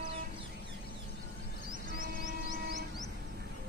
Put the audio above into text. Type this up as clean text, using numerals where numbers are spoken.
(no speech)